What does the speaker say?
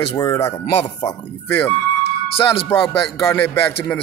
His word like a motherfucker, you feel me? Saunders brought back Garnett back to Minnesota.